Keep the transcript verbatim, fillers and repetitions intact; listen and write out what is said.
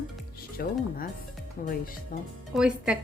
Що у нас вийшло. Ось так.